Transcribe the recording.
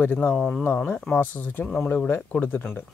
വരുന്ന ഒന്നാണ്. മാസ്റ്റർ സ്വിച്ചും നമ്മളിവിടെ കൊടുത്തിട്ടുണ്ട്.